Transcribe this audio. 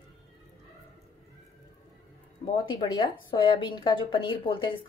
बहुत ही बढ़िया सोयाबीन का जो पनीर बोलते हैं।